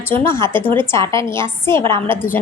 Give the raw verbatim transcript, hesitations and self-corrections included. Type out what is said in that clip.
জন্য হাতে ধরে চাটা নিয়ে আসছে। এবার আমরা দুজন।